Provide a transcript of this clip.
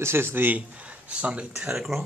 This is the Sunday Telegraph.